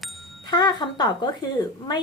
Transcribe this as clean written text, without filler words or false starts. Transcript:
ถ้าคำตอบก็คือไม่